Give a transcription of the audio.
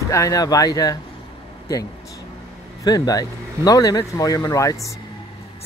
Einer weiter denkt. Vielen Dank. No Limits, more Human Rights.